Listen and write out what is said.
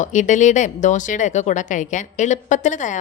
ഇഡലിയുടെയും ദോശയുടെയും ഒക്കെ കൂടെ കഴിക്കാൻ എളുപ്പത്തിൽ.